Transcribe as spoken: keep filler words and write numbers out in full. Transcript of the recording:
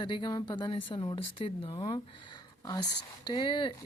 ಸರಿಗಮ ಪದನಿಸ ನುಡಿಸ್ತಿದ್ನೋ ಅಷ್ಟೇ.